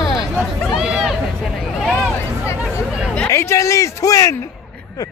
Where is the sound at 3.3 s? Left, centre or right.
Left.